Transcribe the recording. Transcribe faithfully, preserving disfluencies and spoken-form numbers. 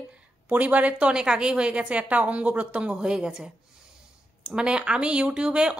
পরিবারের তো অনেক আগেই হয়ে গেছে, একটা অঙ্গ প্রত্যঙ্গ হয়ে গেছে। মানে আমি ইউটিউবে।